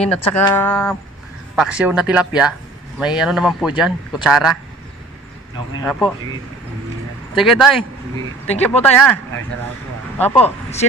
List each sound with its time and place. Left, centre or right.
0.1 s a man's voice: centre
5.9 s a man's voice: centre
7.3 s a man's voice: centre
10.4 s speech: centre